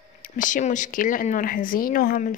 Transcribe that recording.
ماشي مشكل لأنه راح نزينوها من.